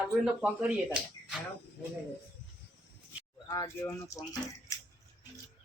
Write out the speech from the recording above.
આગેવાનને phone કરીએ તારે. હા, આગેવાનનો ફોન.